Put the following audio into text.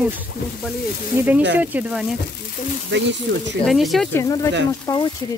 Муж болеет. Не донесете два, нет? Донесет. Донесете? Ну, давайте, может, по очереди.